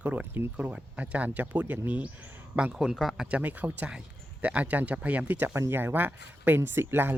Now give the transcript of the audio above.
กรวดหินกรวด อาจารย์จะพูดอย่างนี้ บางคนก็อาจจะไม่เข้าใจ แต่อาจารย์จะพยายามที่จะบรรยายว่าเป็นศิลา